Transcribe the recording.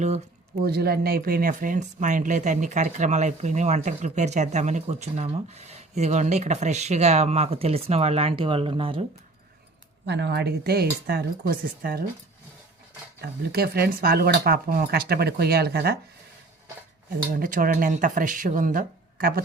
పూజలు అన్నీ అయిపోయినాయి ఫ్రెండ్స్. మా ఇంట్లో అయితే అన్ని కార్యక్రమాలు అయిపోయినాయి. వంటకు ప్రిపేర్ చేద్దామని కూర్చున్నాము. ఇదిగోండి, ఇక్కడ ఫ్రెష్గా మాకు తెలిసిన వాళ్ళ ఆంటీ వాళ్ళు ఉన్నారు. మనం అడిగితే ఇస్తారు, కోసిస్తారు. డబ్బులకే ఫ్రెండ్స్, వాళ్ళు కూడా పాపం కష్టపడి కొయ్యాలి కదా. అదిగోండి చూడండి ఎంత ఫ్రెష్గా ఉందో. కాకపోతే.